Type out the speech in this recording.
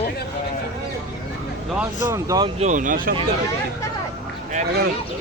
10 জন, 10 জন আর সব তো 11।